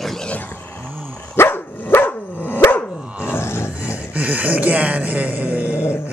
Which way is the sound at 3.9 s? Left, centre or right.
Right.